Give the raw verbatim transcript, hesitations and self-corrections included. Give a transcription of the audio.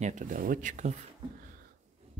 Нету доводчиков.